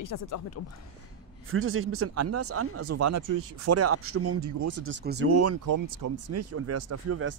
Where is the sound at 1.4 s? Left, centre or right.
Right.